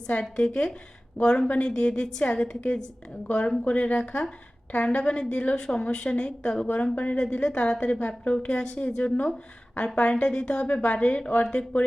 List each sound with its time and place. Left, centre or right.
0.1 s a woman's voice: centre
5.5 s a woman's voice: centre
5.8 s a woman's voice: left
7.2 s a woman's voice: centre
7.9 s a woman's voice: left